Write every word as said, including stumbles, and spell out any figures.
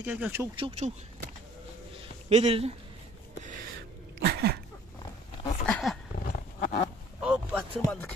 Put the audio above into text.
Gel gel çabuk çabuk çabuk. Ver elini. Hoppa, tırmandık.